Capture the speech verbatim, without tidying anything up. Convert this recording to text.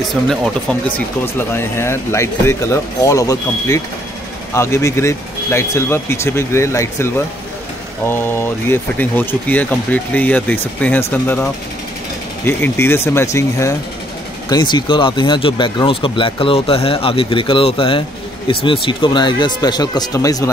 इसमें हमने auto form के सीट कवर्स लगाए हैं, light grey colour all over complete. आगे भी grey light silver, पीछे भी grey light silver. और ये फिटिंग हो चुकी है कम्प्लीटली, यह देख सकते हैं इसके अंदर आप। ये इंटीरियर से मैचिंग है। कई सीट कवर आते हैं जो बैकग्राउंड उसका ब्लैक कलर होता है, आगे ग्रे कलर होता है। इसमें सीट को बनाया गया स्पेशल कस्टमाइज बनाया।